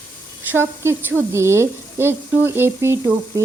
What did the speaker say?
সব কিছু দিয়ে একটু এপিট ওপিট।